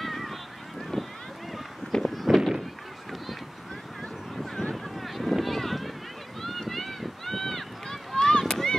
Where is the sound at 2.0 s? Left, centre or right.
Centre.